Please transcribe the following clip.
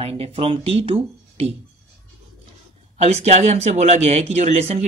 है, from T to T. अब इसके आगे हमसे बोला गया है कि जो रिलेशन की।